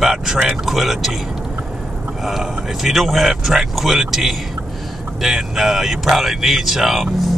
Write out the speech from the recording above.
About tranquility. If you don't have tranquility, then you probably need some.